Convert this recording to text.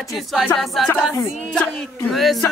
Satisfaz essa assim. Conheço.